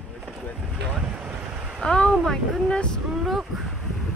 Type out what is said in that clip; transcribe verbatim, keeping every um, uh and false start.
Oh my goodness, look.